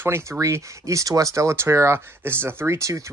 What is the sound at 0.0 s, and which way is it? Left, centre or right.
Speech, right.